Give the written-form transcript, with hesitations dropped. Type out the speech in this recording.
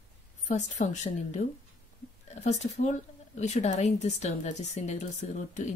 First function into, first of all we should arrange this term, that is integral 0 to